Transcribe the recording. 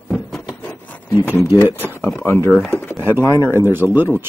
You can get up under the headliner, and there's a little